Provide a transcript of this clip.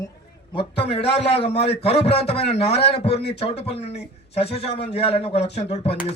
మొత్తం ఎడారిలాగా మారి కరువు ప్రాంతమైన నారాయణపూర్ని, చౌటుపల్లిని సస్యశ్యామలం చేయాలని ఒక లక్ష్యంతో పనిచేస్తుంది.